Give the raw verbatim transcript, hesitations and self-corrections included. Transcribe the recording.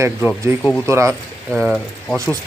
এক ড্রপ, যেই কবুতর অসুস্থ।